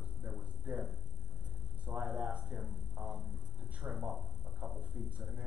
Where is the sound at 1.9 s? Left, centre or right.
Right.